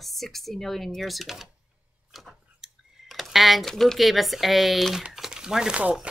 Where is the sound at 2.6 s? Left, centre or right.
Centre.